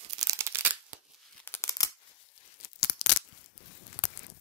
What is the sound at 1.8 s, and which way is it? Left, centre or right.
Tearing, left.